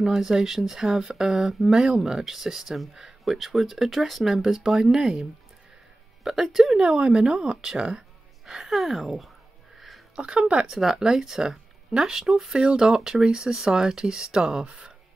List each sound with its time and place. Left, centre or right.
0.0 s speech: centre
6.2 s speech: centre
6.8 s speech: centre
9.8 s a sound: centre
10.1 s speech: centre
10.7 s speech: centre